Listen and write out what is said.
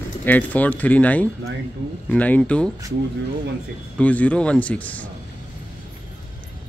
8439 92 92 2016। 2016।